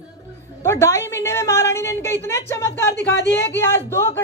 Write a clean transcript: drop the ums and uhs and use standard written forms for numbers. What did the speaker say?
तो 2.5 महीने में महारानी ने इनके इतने चमत्कार दिखा दिए कि आज 2।